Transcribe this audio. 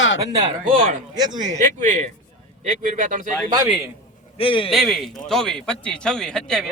15, 16, 21, 21 રૂપિયા, 321, 22, 23, 24, 25, 26, 27.